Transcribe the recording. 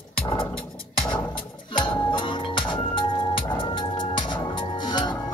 (no speech)